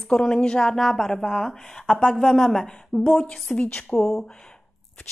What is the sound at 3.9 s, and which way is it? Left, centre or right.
Speech, centre.